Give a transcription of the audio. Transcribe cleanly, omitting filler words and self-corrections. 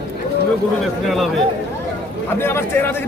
গরু বেচতে হবে। আপনি আমার চেহারা দেখে।